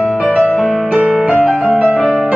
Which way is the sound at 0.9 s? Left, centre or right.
Right.